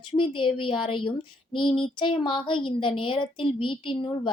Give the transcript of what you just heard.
லட்சுமி தேவியாரையும் நீ நிச்சயமாக இந்த நேரத்தில் வீட்டினுள்.